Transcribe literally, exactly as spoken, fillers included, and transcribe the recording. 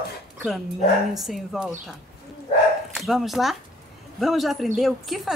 Caminho Sem Volta. Vamos lá? Vamos aprender o que fazer.